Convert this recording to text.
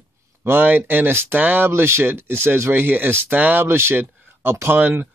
right, and establish it. It says right here, establish it upon